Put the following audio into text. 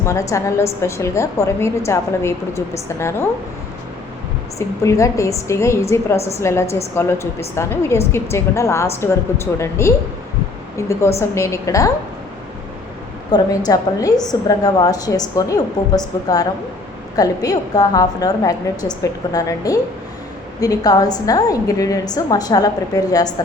మన ఛానల్లో స్పెషల్గా కొరమీను చేపల వేపుడు చూపిస్తున్నాను. సింపుల్గా, టేస్టీగా, ఈజీ ప్రాసెస్లో ఎలా చేసుకోవాలో చూపిస్తాను. వీడియో స్కిప్ చేయకుండా లాస్ట్ వరకు చూడండి. ఇందుకోసం నేను ఇక్కడ కొరమీను చేపల్ని శుభ్రంగా వాష్ చేసుకొని ఉప్పు, పసుపు, కారం కలిపి ఒక half an hour marinate చేసి పెట్టుకున్నానండి. దీనికి కావాల్సిన ఇంగ్రీడియంట్స్ మసాలా ప్రిపేర్ చేస్తాను.